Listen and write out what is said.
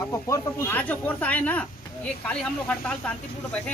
आपको फोर्स आज जो फोर्स आए ना, ये खाली हम लोग हड़ताल शांतिपूर्ण बैठे।